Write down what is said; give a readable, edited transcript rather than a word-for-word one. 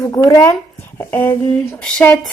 W górę. Przed